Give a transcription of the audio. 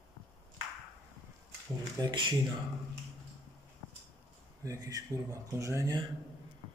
Urbeksina. Jakieś kurwa korzenie.